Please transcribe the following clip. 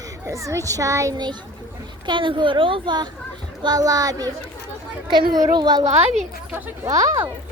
Звичайний. Кенгуру валабі. Кенгуру валабі? Вау!